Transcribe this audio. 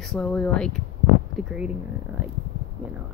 Slowly, like, degrading or, like, you know.